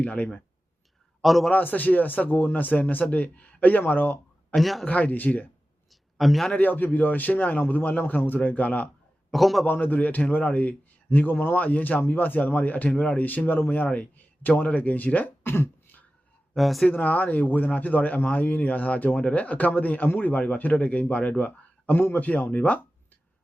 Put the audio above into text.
လာလိမ့်မယ်။အောက်တိုဘာလ18ရက်19 20 21အဲ့ရက်မှာတော့အညံ့အခိုက်တွေရှိတယ်။အများနဲ့တယောက်ဖြစ်ပြီးတော့ရှင်းပြရင်တော့ဘယ်သူမှလက်မခံဘူးဆိုတဲ့ကာလပခုံးဘက်ပေါင်းတဲ့သူတွေအထင်လွဲတာတွေညီကောင်မောင်နှမအရင်ချမိဘဆရာသမားတွေအထင်လွဲတာတွေရှင်းပြလို့မရတာတွေကြုံရတဲ့ကိန်းရှိတယ်။အဲစေတနာကနေဝေဒနာဖြစ်သွားတဲ့အမားယွင်းနေတာသာကြုံရတဲ့အခက်မသိအမှုတွေပါတွေပါဖြစ်တတ်တဲ့ကိန်းပါတဲ့အတွက်အမှုမဖြစ်အောင်နေပါ။